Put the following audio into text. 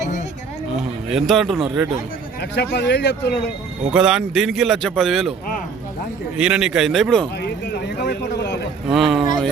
ఆహా. ఎంత అంటున్నారు రేటు? 1,10,000 చెప్తున్నాడు. ఒకదాని దీనికి 1,10,000. ఈయన నీకు అయిందా ఇప్పుడు?